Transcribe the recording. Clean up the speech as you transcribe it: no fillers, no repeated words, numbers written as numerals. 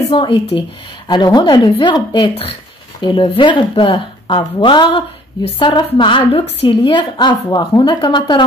Ont été. Alors هنا le verbe être et le verbe avoir يصرف مع l'auxiliaire avoir. هنا كما ترون.